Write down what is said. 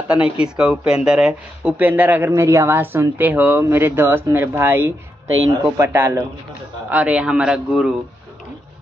पता नहीं किसका उपेंद्र है। उपेंद्र अगर मेरी आवाज़ सुनते हो मेरे दोस्त मेरे भाई, तो इनको पटा लो। और ये हमारा गुरु।